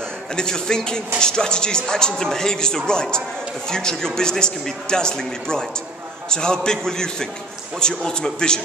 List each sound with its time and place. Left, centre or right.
0.4 s speech: centre